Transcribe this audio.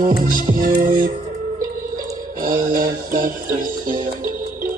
Watch me weep. I love everything.